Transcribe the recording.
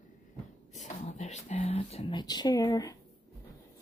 So there's that, and my chair.